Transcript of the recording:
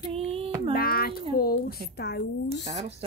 Battle Styles.